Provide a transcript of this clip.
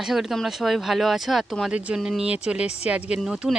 আশা করি তোমরা সবাই ভালো আছো। আর তোমাদের জন্য নিয়ে চলে এসেছি আজকে নতুন।